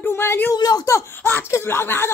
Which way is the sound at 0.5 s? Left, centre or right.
Left.